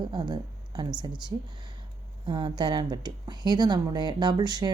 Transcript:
അത് അനുസരിച്ച് തരാൻ പറ്റും. ഇത് നമ്മുടെ ഡബിൾ ഷെയ്ഡ്.